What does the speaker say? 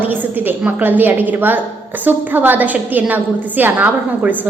ಒದಗಿಸುತ್ತಿದೆ. ಮಕ್ಕಳಲ್ಲಿ ಅಡಗಿರುವ ಸುಪ್ತವಾದ ಶಕ್ತಿಯನ್ನ ಗುರುತಿಸಿ ಅನಾವರಣಗೊಳಿಸುವ.